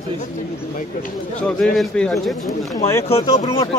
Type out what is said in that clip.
So we will be at it.